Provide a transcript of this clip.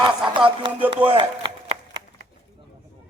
हातात देऊन देतोय.